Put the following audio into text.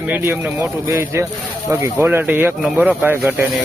Medium ને મોટું બે છે. બાકી ક્વોલિટી એક નંબર હો, કાંઈ ઘટે નહીં.